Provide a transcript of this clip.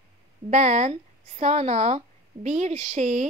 Ben sana bir şey.